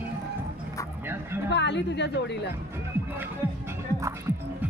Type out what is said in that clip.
आली तुझ्या जोडीला.